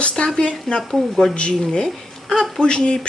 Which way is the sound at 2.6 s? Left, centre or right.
Left.